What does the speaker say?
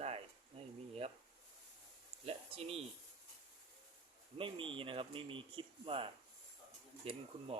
ได้ไม่มีครับ และที่นี่ ไม่มีนะครับ ไม่มีคลิปว่า เห็นคุณหมอ